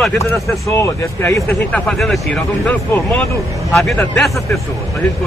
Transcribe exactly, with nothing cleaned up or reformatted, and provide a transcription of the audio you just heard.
A vida das pessoas, é isso que a gente está fazendo aqui. Nós estamos transformando a vida dessas pessoas. A gente